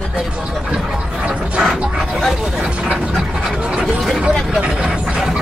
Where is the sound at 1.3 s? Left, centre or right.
Right.